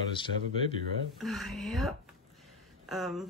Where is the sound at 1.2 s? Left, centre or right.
Centre.